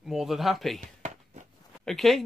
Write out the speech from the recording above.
More than happy. Okay,